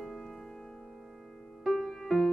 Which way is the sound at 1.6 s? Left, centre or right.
Centre.